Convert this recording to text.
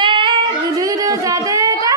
गोदो गोदो जादो।